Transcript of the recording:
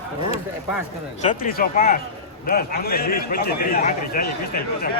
5 કરો. 3605, 10, 15, 20, 25, 30, 35, 40, 45, 50.